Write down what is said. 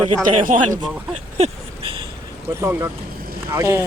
ก็ใจฮ้อน บอกว่าบ่ต้องดอก เอา